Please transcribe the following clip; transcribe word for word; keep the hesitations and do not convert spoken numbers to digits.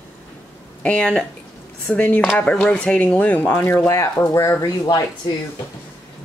And so then you have a rotating loom on your lap or wherever you like to.